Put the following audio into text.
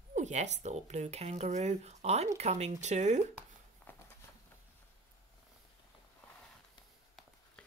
Oh yes, thought Blue Kangaroo, I'm coming too.